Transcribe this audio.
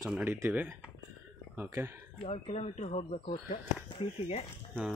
ನಡೀತೀವಿ. Okay, 7 kilometre ಹೋಗಬೇಕು ಒಟ್ಟು ಪೀಕಿಗೆ.